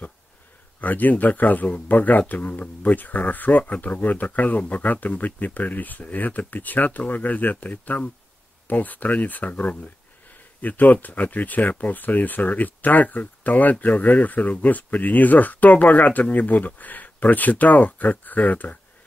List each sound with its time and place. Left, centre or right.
0.7 s speech: left